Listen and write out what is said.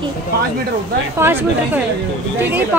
5 metre होता है। 5 metre का है, ठीक है।